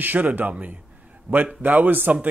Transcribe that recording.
Should have dumped me. But that was something.